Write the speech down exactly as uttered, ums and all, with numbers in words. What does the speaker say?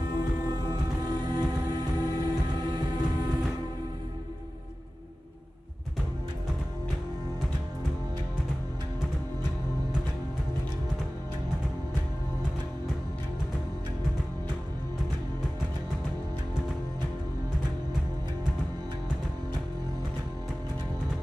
(no speech)